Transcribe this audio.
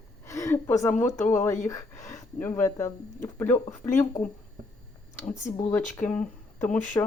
Позамотувала їх в плівку, ці булочки, тому що.